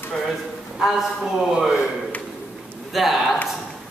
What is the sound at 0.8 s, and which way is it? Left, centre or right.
Speech, centre.